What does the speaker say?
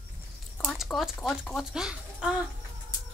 কচ কচ কচ কচ। আহ।